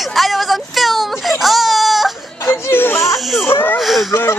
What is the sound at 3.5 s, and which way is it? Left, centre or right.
Speech, left.